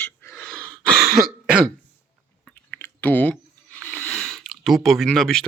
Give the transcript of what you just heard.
Tu powinna być.